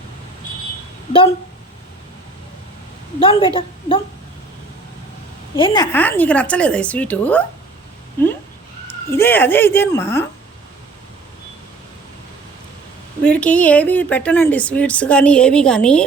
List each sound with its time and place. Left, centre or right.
3.2 s speech: centre
5.5 s speech: centre
13.2 s speech: centre